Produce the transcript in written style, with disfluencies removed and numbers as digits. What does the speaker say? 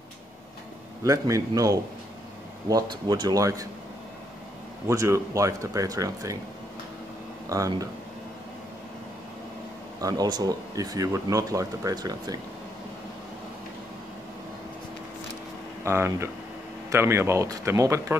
Let me know what would you like. Would you like the Patreon thing? And also if you would not like the Patreon thing. And tell me about the moped project.